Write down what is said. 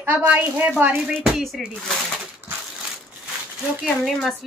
अब आई है बारी भाई तीसरे डिजाइन की, जो कि हमने मसलिन।